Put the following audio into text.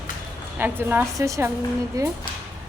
একজন আসছে সামনে দিয়ে।